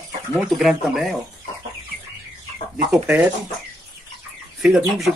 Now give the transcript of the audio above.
Muito grande também, ó. De topete. Filha de um.